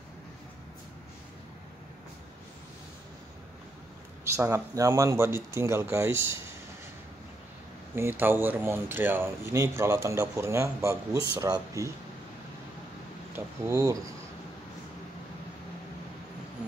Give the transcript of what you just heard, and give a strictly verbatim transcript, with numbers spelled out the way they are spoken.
Sangat nyaman buat ditinggal guys. Ini Tower Montreal. Ini peralatan dapurnya bagus, rapi. Dapur.